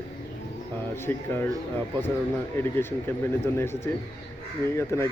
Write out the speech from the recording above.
শিক্ষার প্রচারণা এডুকেশন ক্যাম্পেইনের জন্য এসেছি। ইয়াতে নাই।